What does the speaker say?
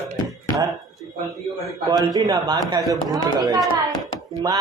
हैं? पलटी ना, भांग खाए से भूख लगे छै।